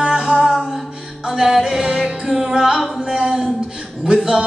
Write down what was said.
Heart on that acre of land with all.